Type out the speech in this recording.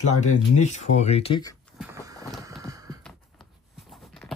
Leider nicht vorrätig.